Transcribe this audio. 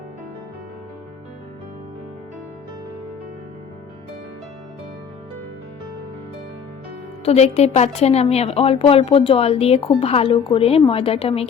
তো দেখতেই পাচ্ছেন আমি অল্প অল্প জল দিয়ে খুব ভালো করে ময়দাটা মেখে।